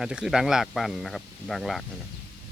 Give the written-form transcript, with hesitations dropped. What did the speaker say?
อาจจะคือดังหลากปั้นนะครับ ดังหลากนั่นแหละ